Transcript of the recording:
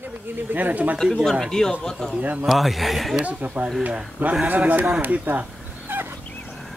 Ini begini, begini. Nyanda, cuma tiga. Tapi bukan video, foto. Dia, oh, iya, iya. Dia suka pa dia. Mar ngana sebelah kita.